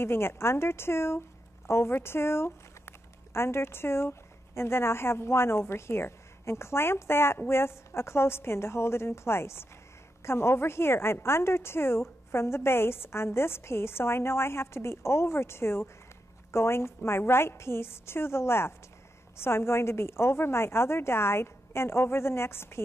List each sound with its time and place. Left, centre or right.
0.0 s speech: left